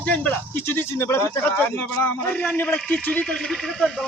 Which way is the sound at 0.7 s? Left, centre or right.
Left.